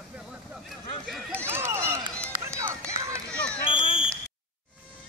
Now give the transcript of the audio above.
Good job, Cameron! Go, Cameron!